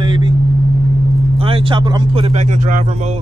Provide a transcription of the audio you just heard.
Baby. I ain't chopping. I'm gonna put it back in driver mode.